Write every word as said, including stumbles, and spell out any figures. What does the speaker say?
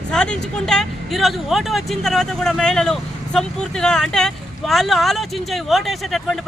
సాధించుకుంటే ఈరోజు ఓటు వచ్చిన తర్వాత కూడా మహిళలు సంపూర్తిగా అంటే వాళ్ళు ఆలోచించే ఓటేసేటటువంటి.